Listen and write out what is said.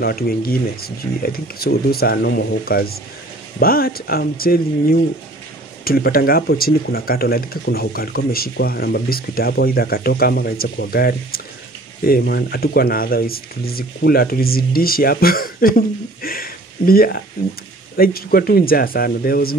Watu wengine sijui, I think so those are normal hawkers, but I'm telling you, tulipatanga hapo chini kuna carton. I think kuna hawker alikuwa ameshikwa na mabiscuit hapo, either akatoka ama akaicha kwa gari. Hey man, hatukuwa na otherwise, tulizikula, tulizidishi hapo. Like tulikuwa tu njaa sana. There was.